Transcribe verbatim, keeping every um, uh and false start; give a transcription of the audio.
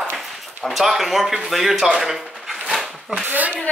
I'm talking to more people than you're talking to. Really?